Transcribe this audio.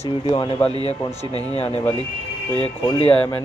सी video आने वाली है, कौन सी नहीं आने वाली। तो ये खोल लिया है मैंने।